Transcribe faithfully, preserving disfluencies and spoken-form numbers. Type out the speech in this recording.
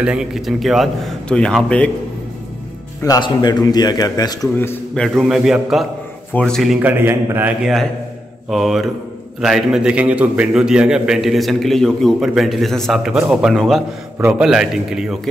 चलेंगे किचन के बाद तो यहाँ पे एक लास्ट में बेडरूम दिया गया है। बेस्ट बेडरूम में भी आपका फोर सीलिंग का डिज़ाइन बनाया गया है। और राइट में देखेंगे तो विंडो दिया गया वेंटिलेशन के लिए, जो कि ऊपर वेंटिलेशन शाफ्ट पर ओपन होगा प्रॉपर लाइटिंग के लिए। ओके।